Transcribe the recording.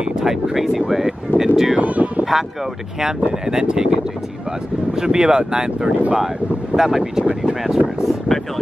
Type crazy way and do PATCO to Camden and then take NJT bus, which would be about 9:35. That might be too many transfers. I feel